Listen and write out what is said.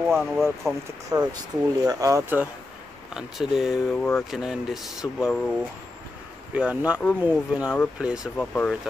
Everyone, welcome to Kurt Schoolyear Auto, and today we're working in this Subaru. We are not removing and replace evaporator.